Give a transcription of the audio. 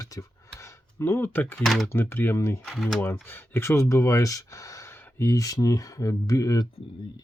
Ну, такий от неприємний нюанс. Якщо взбиваєш яєчні.